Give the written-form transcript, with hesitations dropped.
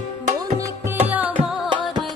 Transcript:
মনকে আমার।